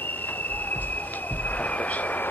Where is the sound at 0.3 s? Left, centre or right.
Left.